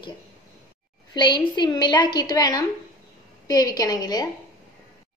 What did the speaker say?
Flame സിമ്മിലാക്കിയിട്ട് വേണം വേവിക്കണമെങ്കിൽ.